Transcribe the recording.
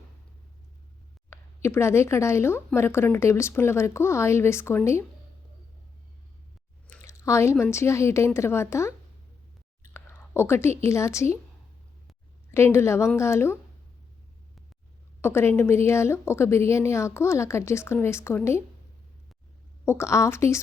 ఇప్పుడు అదే కడాయిలో మరొక 2 టేబుల్ స్పూన్ల వరకు ఆయిల్ వేసుకోండి. ఆయిల్ మంచిగా హీట్ అయిన తర్వాత 1 ఇలాచి, 2 లవంగాలు, ఒక 2 మిరియాలు, ఒక బిర్యానీ ఆకు అలా కట్ చేసుకొని వేసుకోండి. ఒక హాఫ్ టీ